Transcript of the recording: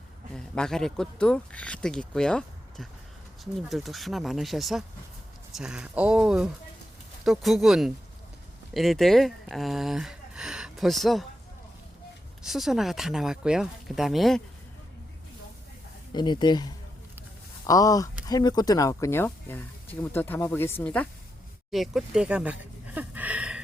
예, 마가렛 꽃도 가득 있고요. 자, 손님들도 하나 많으셔서, 자, 어우, 또 구근 얘네들, 벌써 수선화가 다 나왔고요. 그 다음에 얘네들, 할미꽃도 나왔군요. 야, 지금부터 담아보겠습니다. 이제 꽃대가 막.